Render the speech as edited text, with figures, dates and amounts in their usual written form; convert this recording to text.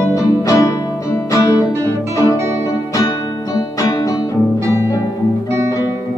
(no speech)